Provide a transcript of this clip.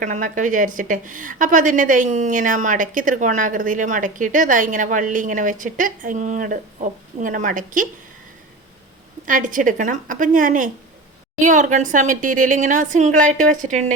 എന്നൊക്കെ വിചാരിച്ചിട്ടേ. അപ്പോൾ അതിനെ ഇങ്ങനെ മടക്കി ത്രികോണാകൃതിയിൽ മടക്കിയിട്ട് അതാ ഇങ്ങനെ വള്ളി ഇങ്ങനെ വെച്ചിട്ട് ഇങ്ങോട്ട് ഇങ്ങനെ മടക്കി അടിച്ചെടുക്കണം. അപ്പം ഞാനേ ഈ ഓർഗൻസ മെറ്റീരിയൽ ഇങ്ങനെ സിംഗിളായിട്ട് വെച്ചിട്ടുണ്ട്.